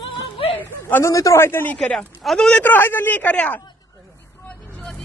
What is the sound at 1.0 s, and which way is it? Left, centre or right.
Speech, left.